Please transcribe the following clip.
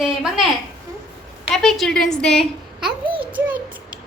ಮಗನೇ, happy Children's Day. Happy.